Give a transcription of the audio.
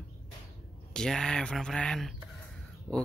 Ya, friend.